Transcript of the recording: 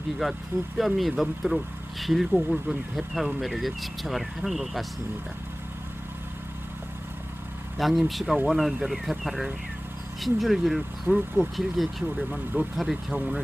줄기가 두 뼘이 넘도록 길고 굵은 대파 매력에 집착을 하는 것 같습니다. 양임씨가 원하는 대로 대파를 흰 줄기를 굵고 길게 키우려면 로타리 경운을